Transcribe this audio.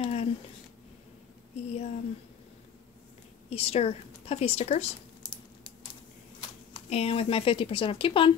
And the Easter puffy stickers. And with my 50% off coupon,